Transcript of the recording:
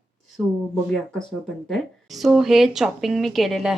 So बघूया कसं बनतंय. So हे चॉपिंग मी केलेलं.